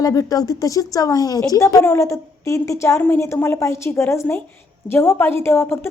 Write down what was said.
भेटतो, अगदी तशीच चव आहे याची. एकदा बनवलं तर 3 ते 4 महिने तुम्हाला पाहायची गरज नाही. जेव्हा पाहिजे तेव्हा फक्त.